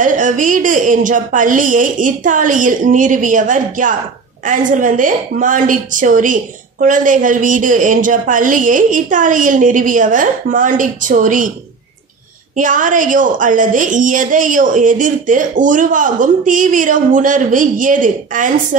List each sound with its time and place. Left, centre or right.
0.0 s a woman's voice: right
12.5 s a woman's voice: right